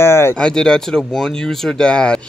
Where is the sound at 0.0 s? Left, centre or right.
Left.